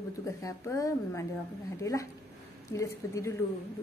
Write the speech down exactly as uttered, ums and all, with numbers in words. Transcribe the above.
Bertugas ke apa, memang dia orang kena hadir lah. Tidak seperti dulu.